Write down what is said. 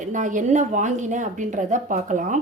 நான் என்ன வாங்கினேன் அப்படின்றத பார்க்கலாம்.